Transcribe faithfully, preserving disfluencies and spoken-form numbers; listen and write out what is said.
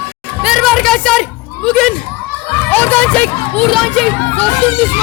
Merhaba arkadaşlar. Bugün oradan çek, buradan çek. Dostum düşman.